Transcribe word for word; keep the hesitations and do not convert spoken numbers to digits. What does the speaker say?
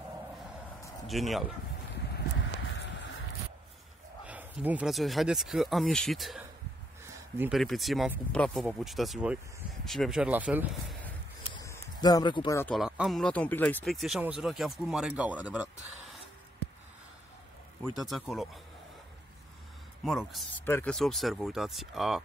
Genial. Bun, fraților, haideți că am ieșit din peripeție, m-am făcut praf pe papuci, uitați voi, și pe picioare la fel. Dar am recuperat-o ăla. Am luat-o un pic la inspecție și am observat că i-am făcut mare gaură, adevărat. Uitați acolo. Mă rog, sper că se observă, uitați.